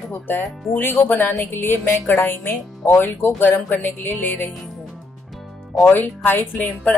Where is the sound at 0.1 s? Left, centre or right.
Left.